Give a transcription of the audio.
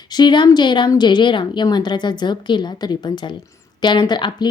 श्रीराम जय राम जय जय राम या मंत्राचा जप केला तरी पण चालेल. त्यानंतर आपली